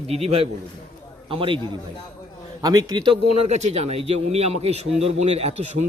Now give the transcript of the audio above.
দিদিভাই বলুন, আমার এই দিদিভাই, আমি কৃতজ্ঞ ওনার কাছে জানাই যে উনি আমাকে সুন্দরবনের এত সুন্দর।